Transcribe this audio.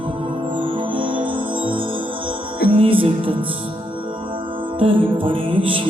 निजेतच तरी पण येशील.